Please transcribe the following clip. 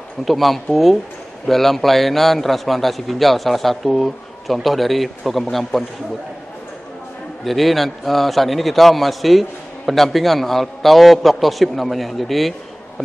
Untuk mampu dalam pelayanan transplantasi ginjal, salah satu contoh dari program pengampuan tersebut. Jadi saat ini kita masih pendampingan atau proktosip namanya. Jadi